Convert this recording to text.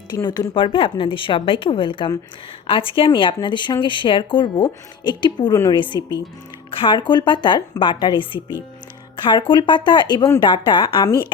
একটি নতুন পর্বে আপনাদের সবাইকে welcome. আজকে আমি আপনাদের সঙ্গে শেয়ার করব একটি পুরনো রেসিপি, খারকোল পাতার বাটা রেসিপি। খারকোল পাতা এবং ডাটা আমি